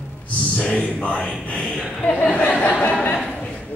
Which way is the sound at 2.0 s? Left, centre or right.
Left.